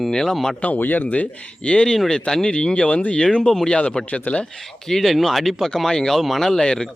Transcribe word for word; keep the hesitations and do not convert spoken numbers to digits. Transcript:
நிலம் மட்டம் உயர்ந்து ஏரியினுடைய தண்ணீர் இங்கே வந்து எழும்ப முடியாத பட்சத்தில் கீழே இன்னும் அடிப்பக்கமாக எங்காவது மணல் லேயர்.